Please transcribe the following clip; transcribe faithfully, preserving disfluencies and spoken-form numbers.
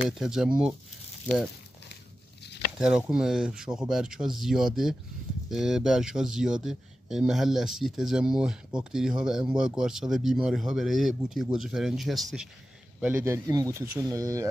تجمع و تراکم شاخ و برگ ها زیاده، برگ ها زیاده، محل اصلی تجمع باکتری ها و انواع قارچ ها و بیماری ها برای بوته گوجه فرنگی هستش. ولی در این بوته چون.